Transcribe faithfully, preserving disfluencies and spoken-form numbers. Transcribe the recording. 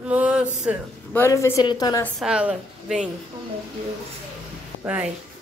Moça, bora ver se ele tá na sala. Vem. Oh, meu Deus. Vai.